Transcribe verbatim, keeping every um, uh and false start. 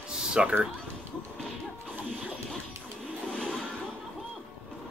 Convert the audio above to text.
Sucker.